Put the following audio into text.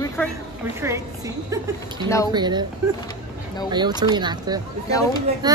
Recreate the scene? Can you recreate it? No. Are you able to reenact it? No.